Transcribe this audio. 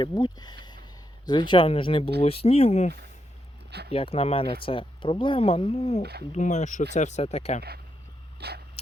Бути. Звичайно ж, не було снігу. Як на мене, це проблема. Ну, думаю, що це все таке.